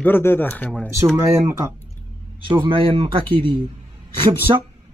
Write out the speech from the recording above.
برد هذا أخي منعم. شوف معايا النقا، شوف معايا النقا كي داير خبشه.